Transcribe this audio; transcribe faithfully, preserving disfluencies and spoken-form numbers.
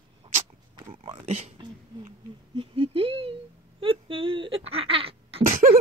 Madre.